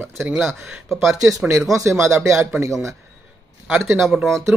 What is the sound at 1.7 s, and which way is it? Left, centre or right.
Speech, right.